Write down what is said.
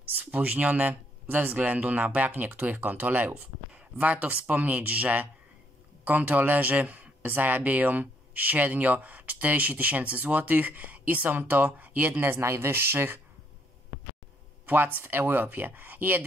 Spóźnione ze względu na brak niektórych kontrolerów. Warto wspomnieć, że kontrolerzy zarabiają średnio 40 tysięcy złotych i są to jedne z najwyższych płac w Europie.